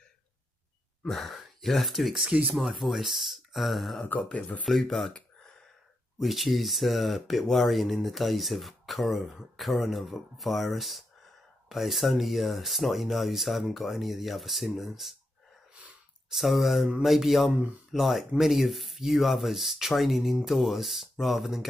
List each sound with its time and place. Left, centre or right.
1.0 s a sound: centre
1.6 s speech: centre
2.2 s speech: right
2.5 s speech: centre
4.0 s speech: left
4.6 s speech: centre
6.1 s speech: centre
16.3 s speech: centre
17.5 s speech: right
17.9 s speech: centre